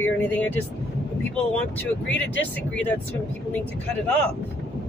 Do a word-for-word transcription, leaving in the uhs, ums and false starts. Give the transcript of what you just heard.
Or anything. I just, when people want to agree to disagree, that's when people need to cut it off.